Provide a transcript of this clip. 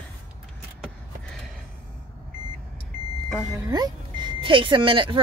All right. Takes a minute for